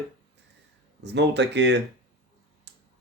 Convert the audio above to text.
Знов таки.